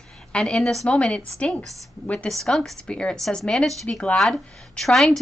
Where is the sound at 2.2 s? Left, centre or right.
Centre.